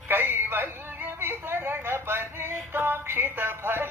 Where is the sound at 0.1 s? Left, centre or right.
Right.